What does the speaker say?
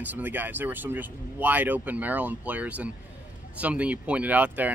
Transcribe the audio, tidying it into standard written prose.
Some of the guys, there were some just wide open Maryland players, and something you pointed out there.